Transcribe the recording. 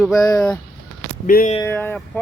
ભાઈ બે.